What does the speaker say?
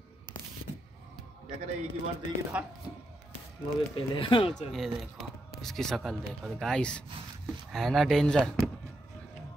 वो भी पहले। ये देखो इसकी शक्ल देखो गाइस, है ना डेंजर।